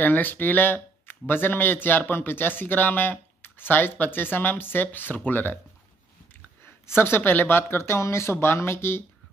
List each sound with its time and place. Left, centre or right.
0.0 s speech: left
6.6 s speech: left